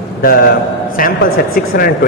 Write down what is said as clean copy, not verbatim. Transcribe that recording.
The samples at 620.